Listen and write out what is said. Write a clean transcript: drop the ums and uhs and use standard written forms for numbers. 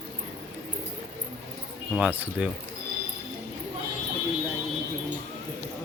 Vasudev.